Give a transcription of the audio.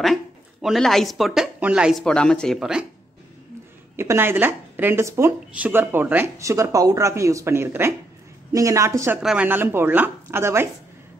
ஒன்றில் ஐஸ் போட்டு ஒன்றில் ஐஸ் போடாமல் செய்ய போகிறேன். இப்போ நான் இதில் 2 ஸ்பூன் சுகர் போடுறேன். சுகர் பவுடராகவும் யூஸ் பண்ணியிருக்கிறேன். நீங்கள் நாட்டு சர்க்கரை வேணாலும் போடலாம், அதர்வைஸ்.